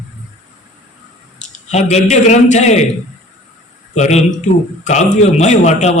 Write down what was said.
हा गद्य ग्रंथ आहे, परंतु काव्यमय वाटावा.